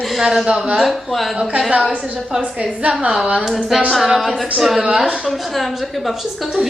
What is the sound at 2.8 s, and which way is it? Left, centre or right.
Speech, right.